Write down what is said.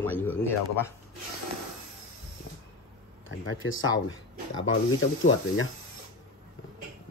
Ảnh hưởng gì đâu các bác. Thành vách phía sau này đã bao lưới chống chuột rồi nhá.